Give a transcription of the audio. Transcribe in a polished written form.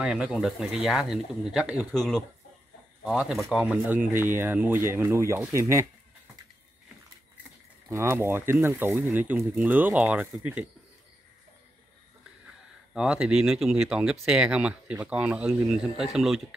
Em nói con đực này cái giá thì nói chung thì rất yêu thương luôn. Đó thì bà con mình ưng thì mua về mình nuôi dỗ thêm ha. Đó, bò 9 tháng tuổi thì nói chung thì cũng lứa bò rồi cô chú chị. Đó thì đi nói chung thì toàn ghép xe không à. Thì bà con nào ưng thì mình xem tới xem lui.